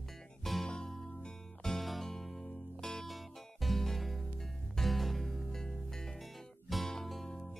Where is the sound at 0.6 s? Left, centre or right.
Centre.